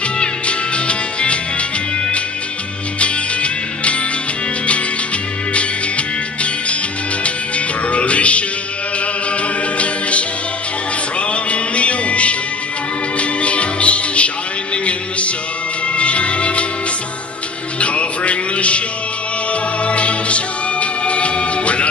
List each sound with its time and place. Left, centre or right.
0.2 s music: left
3.0 s music: left
5.5 s music: left
17.7 s music: left
19.8 s music: left